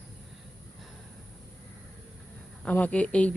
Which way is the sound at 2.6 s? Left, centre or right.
Centre.